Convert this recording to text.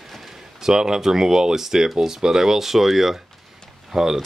So I don't have to remove all these staples, but I will show you how to